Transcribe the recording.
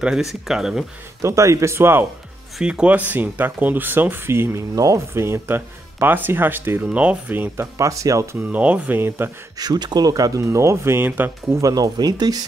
Atrás desse cara, viu? Então tá aí, pessoal. Ficou assim, tá? Condução firme 90, passe rasteiro 90, passe alto 90, chute colocado 90, curva 95.